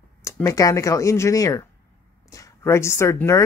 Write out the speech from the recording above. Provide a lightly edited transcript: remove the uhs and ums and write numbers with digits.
Mechanical engineer, registered nurse.